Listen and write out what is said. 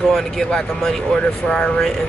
Going to get like a money order for our rent.